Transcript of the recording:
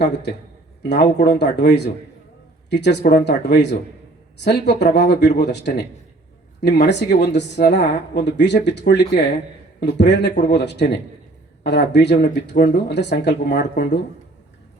ಆಗುತ್ತೆ. ನಾವು ಕೊಡುವಂಥ ಅಡ್ವೈಸು, ಟೀಚರ್ಸ್ ಕೊಡುವಂಥ ಅಡ್ವೈಸು ಸ್ವಲ್ಪ ಪ್ರಭಾವ ಬೀರ್ಬೋದು ಅಷ್ಟೇ. ನಿಮ್ಮ ಮನಸ್ಸಿಗೆ ಒಂದು ಸಲ ಒಂದು ಬೀಜ ಬಿತ್ಕೊಳ್ಳಿಕ್ಕೆ ಒಂದು ಪ್ರೇರಣೆ ಕೊಡ್ಬೋದು ಅಷ್ಟೇ. ಆದರೆ ಆ ಬೀಜವನ್ನು ಬಿತ್ಕೊಂಡು, ಅಂದರೆ ಸಂಕಲ್ಪ ಮಾಡಿಕೊಂಡು.